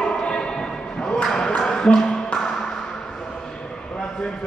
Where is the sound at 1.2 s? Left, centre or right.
Centre.